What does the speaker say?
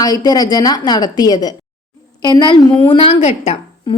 സാഹിത്യരചന നടത്തിയത്. എന്നാൽ മൂന്നാം ഘട്ടം.